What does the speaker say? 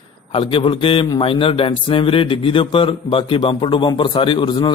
ہلکے پھلکے مائنر ڈینٹس نیں ویرے ڈگی دے اپر، باقی bumper to bumper sorry original۔